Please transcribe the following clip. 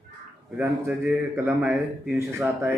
विधानचं जे कलम आहे 307 आहे.